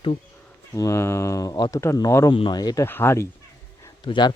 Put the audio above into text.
একটু অতটা নরম নয়, এটা হাঁড়ি, তো যার।